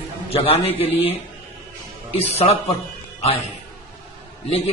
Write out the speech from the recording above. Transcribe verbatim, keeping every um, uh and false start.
जगाने के लिए इस सड़क पर आए हैं, लेकिन।